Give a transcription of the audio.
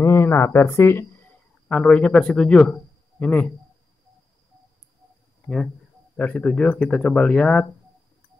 Nah, versi Androidnya versi 7 ini ya, versi 7 kita coba lihat.